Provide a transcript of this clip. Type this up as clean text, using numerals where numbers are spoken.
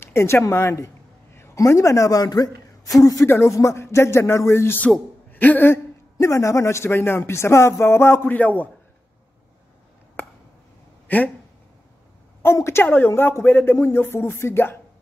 Enkya Mande. Omanyi bano abantu, Full Figure n'ovuma jjajja Nalweyiso. Ne bano abaana lwaki tebalina mpisa? Baavaawa, baakulirawa? Omukyala oyo ng'akubeereddemu nnyo Full Figure.